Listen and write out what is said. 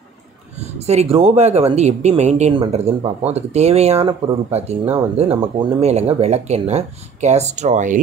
சரி, க்ரோ பேக்கை வந்து எப்படி மெயின்டைன் பண்ணுறதுன்னு பார்ப்போம். அதுக்கு தேவையான பொருள் பார்த்திங்கன்னா வந்து நமக்கு ஒன்றுமே இல்லைங்க, விளக்கெண்ணெய், கேஸ்டர் ஆயில்.